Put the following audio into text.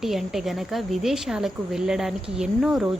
అంటే గనక విదేశాలకు వెళ్ళడానికి ఎన్నో రోజు.